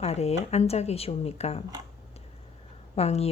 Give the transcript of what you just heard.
아래에 앉아 계시옵니까? 왕이.